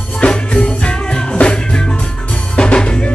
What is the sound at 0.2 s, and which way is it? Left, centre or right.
Music, left.